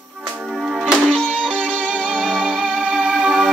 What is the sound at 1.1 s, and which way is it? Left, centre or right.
Music, right.